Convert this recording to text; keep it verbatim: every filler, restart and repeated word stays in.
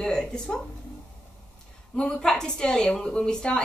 Good. This one? When we practiced earlier, when we, when we started.